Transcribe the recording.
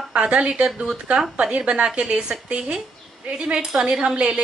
आधा लीटर दूध का पनीर बना के ले सकते हैं। रेडीमेड पनीर हम ले।